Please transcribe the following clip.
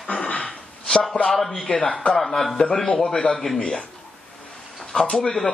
Sharqul Arabi ke na kara na dabari moxo be ga gemiya. Xa fo be ga